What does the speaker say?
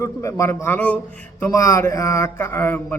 মানে ভালো তোমার।